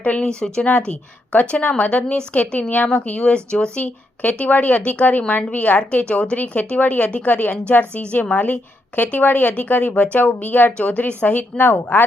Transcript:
પટેલની સૂચનાથી કચ્છના મદદનીશ ખેતી નિયામક યુએસ જોશી, ખેતીવાડી અધિકારી માંડવી આર.કે. ચૌધરી, ખેતીવાડી અધિકારી અંજાર સીજે માલી, ખેતીવાડી અધિકારી ભચાઉ બીઆર ચૌધરી સહિતનાઓ આ.